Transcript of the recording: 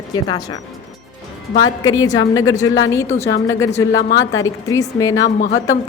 શક્યતા છે. વાત કરીએ જામનગર જિલ્લાની, તો જામનગર જિલ્લામાં તારીખ 30 મેના મહત્તમ.